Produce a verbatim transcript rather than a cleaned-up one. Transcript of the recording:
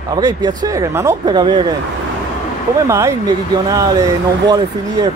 Avrei piacere, ma non per avere come mai il meridionale non vuole finire.